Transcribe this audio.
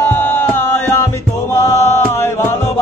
আমি তোমায় ভালোবাসি।